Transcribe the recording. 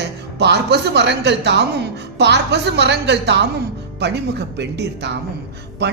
பார்ப்பசு மரங்கள் தாமும், பார்ப்பசு மரங்கள் தாமும், பனிமுக பெண்டிர் தாமும்.